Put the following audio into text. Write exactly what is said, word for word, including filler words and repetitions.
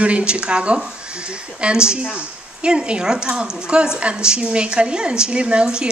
In Chicago, and she in, in your town, of course, and she make Aliyah and she live now here.